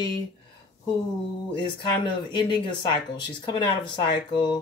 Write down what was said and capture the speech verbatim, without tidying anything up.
Who is kind of ending a cycle. She's coming out of a cycle.